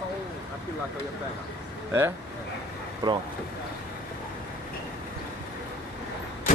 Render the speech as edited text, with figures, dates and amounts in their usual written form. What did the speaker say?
Aquilo lá que eu ia pegar. É? Pronto.